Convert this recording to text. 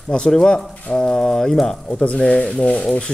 それは今お尋ねの趣